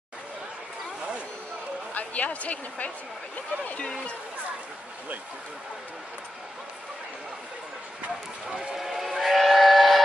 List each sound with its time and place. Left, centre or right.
2.0 s speech: left
8.5 s train: centre